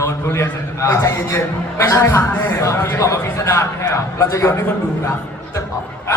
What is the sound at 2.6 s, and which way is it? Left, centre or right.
A man's voice, left.